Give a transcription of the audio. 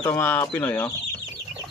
Ito mga Pinoy, oh.